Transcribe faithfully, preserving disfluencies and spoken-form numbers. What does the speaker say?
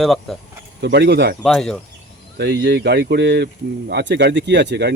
আক্তার। তোর বাড়ি কোথায়? বাঁশজোড়। তাই এই যে গাড়ি করে উম, আছে, গাড়িতে কি আছে গাড়ি?